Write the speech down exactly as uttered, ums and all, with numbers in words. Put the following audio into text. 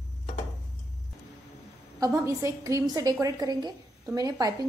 अब हम इसे क्रीम से डेकोरेट करेंगे। तो मैंने पाइपिंग।